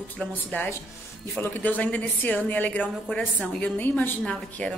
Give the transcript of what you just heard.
Da mocidade, e falou que Deus ainda nesse ano ia alegrar o meu coração. E eu nem imaginava que era.